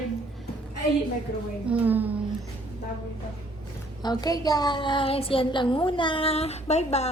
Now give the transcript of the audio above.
Ay, microwave. Okay guys, yan lang muna. Bye-bye.